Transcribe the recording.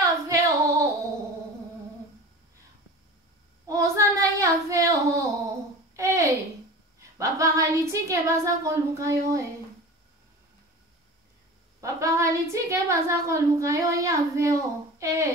Yave o, oza na Yave o. Hey, baparalytiques baza koluka yo e, baparalytiques baza koluka yo, Yave o. Hey.